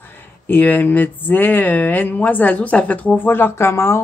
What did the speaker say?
Et elle me disait, aide-moi Zazou, ça fait 3 fois que je recommence.